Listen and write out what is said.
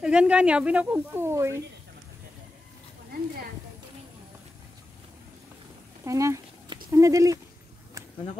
Dagan gani, abi na kog kuy. 100. Tana. Tana dali. Ano?